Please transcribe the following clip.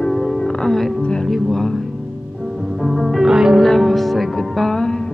I tell you why. I never say goodbye.